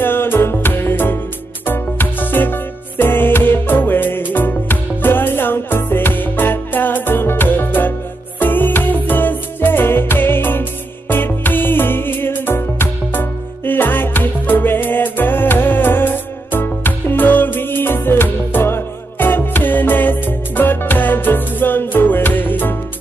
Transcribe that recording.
Down and play. Ship sail away. You're long to say a thousand words, but seasons change. It feels like it's forever. No reason for emptiness, but time just runs away.